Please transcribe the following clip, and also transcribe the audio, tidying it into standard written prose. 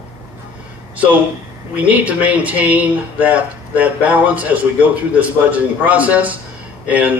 So we need to maintain that balance as we go through this budgeting process. And